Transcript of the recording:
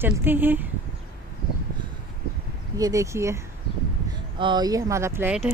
चलते हैं। ये देखिए, और ये हमारा फ्लैट है।